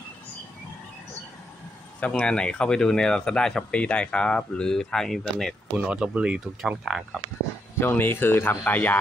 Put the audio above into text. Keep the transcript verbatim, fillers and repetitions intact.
ชอบงานไหนเข้าไปดูใน Lazada Shopee ได้ครับ หรือทางอินเทอร์เน็ตคุณโอ๊ตลพบุรีทุกช่องทางครับ ช่วงนี้คือทำตายา